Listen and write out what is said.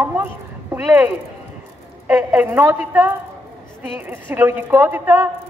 Νόμος που λέει ενότητα, στη συλλογικότητα.